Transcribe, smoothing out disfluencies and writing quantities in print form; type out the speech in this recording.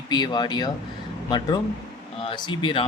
B. Wadia மற்றும் CP.